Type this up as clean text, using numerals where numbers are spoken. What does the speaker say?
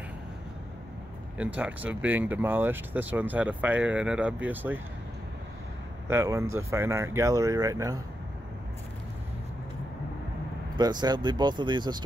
In talks of being demolished. This one's had a fire in it, obviously. That one's a fine art gallery right now. But sadly, both of these historic